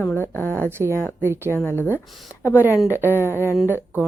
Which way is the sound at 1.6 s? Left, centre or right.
Left.